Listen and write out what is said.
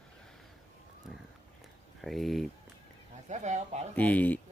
ใคร ตี้